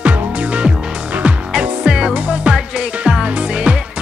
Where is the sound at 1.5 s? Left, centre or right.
Centre.